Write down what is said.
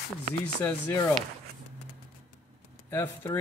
Z says 0. F3.